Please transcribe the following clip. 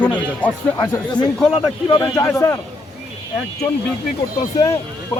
আচ্ছা, শৃঙ্খলাটা কিভাবে যায় স্যার? একজন বিক্রি করতেছে।